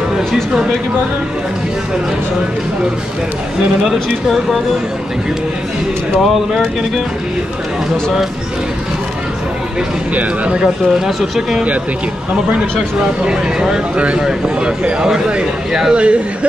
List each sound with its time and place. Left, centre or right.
3.8 s speech: centre
6.1 s speech: centre
10.1 s speech: right
10.6 s speech: centre
13.2 s speech: right
15.0 s speech: centre
15.9 s speech: right